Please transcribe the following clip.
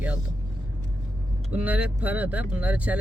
Geldim. Bunlar hep para da. Bunları.